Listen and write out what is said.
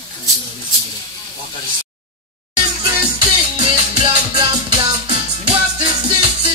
Simplest thing is blam, blam, blam. What is this?